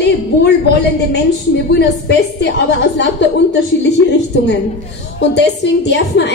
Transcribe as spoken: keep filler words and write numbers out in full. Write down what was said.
Wohlwollende Menschen. Wir wollen das Beste, aber aus lauter unterschiedlichen Richtungen. Und deswegen darf man